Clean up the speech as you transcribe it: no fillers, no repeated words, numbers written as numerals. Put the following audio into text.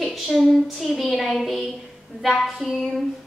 Kitchen, TV and AV, vacuum.